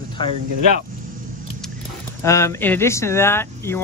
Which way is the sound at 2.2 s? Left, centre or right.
Centre.